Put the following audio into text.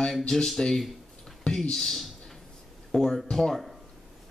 I am just a piece or a part.